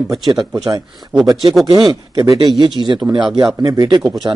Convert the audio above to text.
बच्चे तक पहुंचाएं। वो बच्चे को कहें कि बेटे, ये चीजें तुमने आगे अपने बेटे को पहुंचानी।